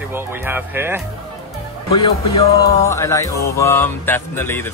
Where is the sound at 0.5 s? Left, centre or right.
Centre.